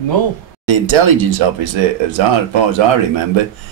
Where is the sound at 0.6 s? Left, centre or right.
Right.